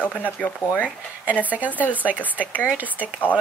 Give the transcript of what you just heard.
Open up your pore. And the second step is like a sticker to stick all